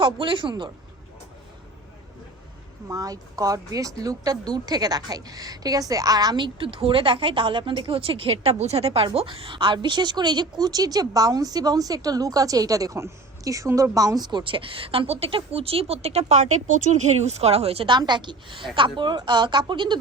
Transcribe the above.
সবগুলোই সুন্দর। মাই god viewers, লুকটা দূর থেকে দেখাই, ঠিক আছে? আর আমি একটু ধরে দেখাই, তাহলে আপনাদেরকে হচ্ছে ঘেরটা বোঝাতে পারবো। আর বিশেষ করে এই যে কুচির যে বাউন্সি বাউন্সি একটা লুক আছে, এইটা দেখুন কি সুন্দর বাউন্স করছে। কারণ প্রত্যেকটা কুচি, প্রত্যেকটা পার্টে প্রচুর ঘের ইউজ করা হয়েছে। দামটা কি? কাপড় কিন্তু।